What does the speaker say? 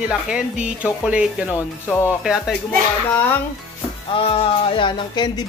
Nila candy, chocolate, ganon. So, kaya tayo gumawa ng ayan, ng candy.